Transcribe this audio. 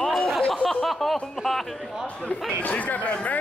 Oh my! He's got that.